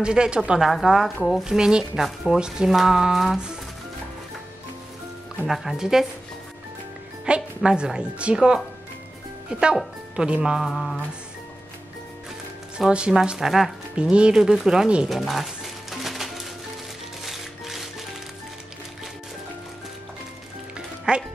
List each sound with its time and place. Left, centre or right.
0.0 s speech: centre
0.6 s speech: centre
5.5 s speech: centre
7.2 s speech: centre
10.7 s speech: centre
12.7 s speech: centre
13.9 s speech: centre
15.0 s music: centre
20.7 s music: centre